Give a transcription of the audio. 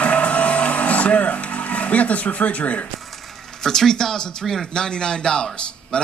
Sarah, we got this refrigerator for $3,399.